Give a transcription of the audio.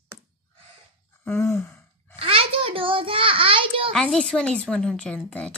I don't know that. I know. And this one is 130.